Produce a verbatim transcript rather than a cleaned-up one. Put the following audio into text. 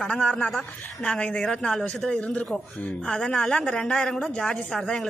கடங்காரனா தான் நாங்கள் இந்த இருபத்தி நாலு வருஷத்துல இருந்திருக்கோம். அதனால அந்த ரெண்டாயிரம் கூட ஜார்ஜி சார் தான் எங்களுக்கு.